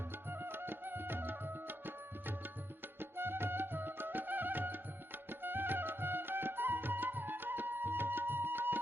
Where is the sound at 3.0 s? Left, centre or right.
Right.